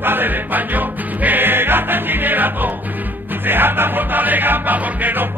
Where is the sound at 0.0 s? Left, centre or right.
Right.